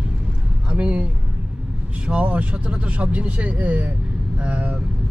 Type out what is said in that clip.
আমি সচরাচর সব জিনিসে।